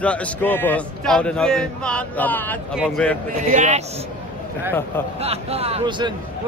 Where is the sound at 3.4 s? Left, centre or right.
Right.